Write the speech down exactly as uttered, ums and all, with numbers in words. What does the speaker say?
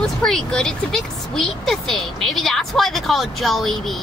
Was pretty good. It's a bit sweet, the thing. Maybe that's why they call it Jollibee.